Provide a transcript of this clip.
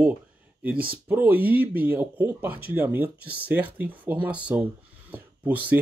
Eles proíbem o compartilhamento de certa informação, por ser